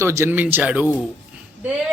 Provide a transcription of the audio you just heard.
జన్మించాడు?